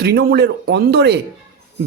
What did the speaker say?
তৃণমূলের অন্দরে।